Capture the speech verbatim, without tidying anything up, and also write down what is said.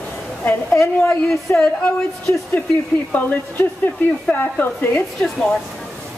And N Y U said, oh, it's just a few people, it's just a few faculty, it's just more.